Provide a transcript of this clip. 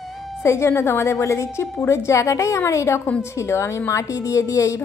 সেই জন্য তোমাদের বলে দিচ্ছি, পুরো জায়গাটাই আমার এইরকম ছিল। আমি মাটি দিয়ে দিয়ে।